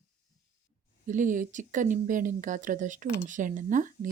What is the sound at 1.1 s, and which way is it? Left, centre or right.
Speech, right.